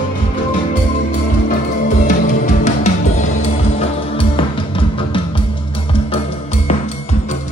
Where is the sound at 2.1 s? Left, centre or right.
Left.